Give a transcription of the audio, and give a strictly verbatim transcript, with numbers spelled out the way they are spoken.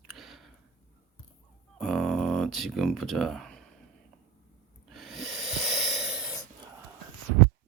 어, 지금 보자.